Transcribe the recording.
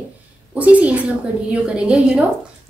उसी सीन से हम कंटिन्यू करेंगे। You know.